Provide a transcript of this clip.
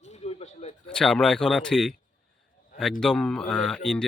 আচ্ছা, আমরা এখন আছি একদম ইন্ডিয়া।